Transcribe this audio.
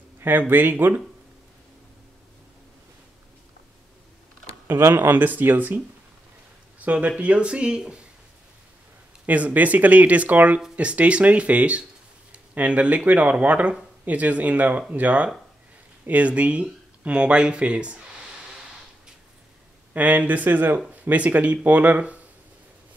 Have very good run on this TLC. So the TLC is basically, it is called stationary phase, and the liquid or water which is in the jar is the mobile phase, and this is a basically polar.